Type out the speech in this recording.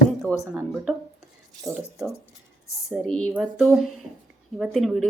ತೋರ್ಸೋಣ ಅಂದ್ಬಿಟ್ಟು ತೋರಿಸ್ತು. ಸರಿ, ಇವತ್ತಿನ ವಿಡಿಯೋ.